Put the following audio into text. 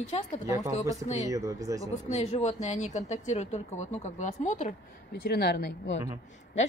Не часто, потому что выпускные животные, они контактируют только вот, ну, как бы осмотр ветеринарный, вот. Дальше.